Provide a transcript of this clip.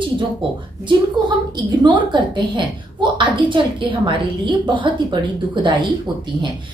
चीजों को जिनको हम इग्नोर करते हैं वो आगे चल के हमारे लिए बहुत ही बड़ी दुखदाई होती हैं।